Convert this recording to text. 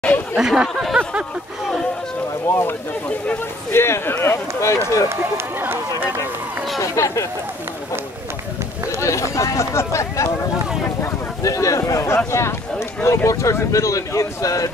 My wallet just went. Yeah, mine too. Yeah. A little more towards the middle and inside.